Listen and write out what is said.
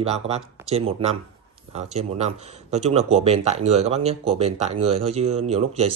Bao các bác trên một năm. Đó, trên một năm. Nói chung là của bền tại người các bác nhé, của bền tại người thôi chứ nhiều lúc giày.